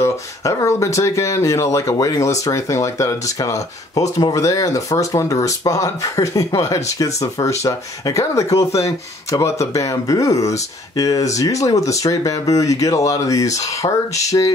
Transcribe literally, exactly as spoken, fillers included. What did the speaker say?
I haven't really been taking, you know, like a waiting list or anything like that. I just kind of post them over there, and the first one to respond pretty much gets the first shot. And kind of the cool thing about the bamboos is usually with the straight bamboo, you get a lot of these heart-shaped